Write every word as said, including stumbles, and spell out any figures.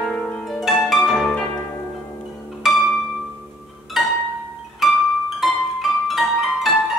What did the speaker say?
(no speech)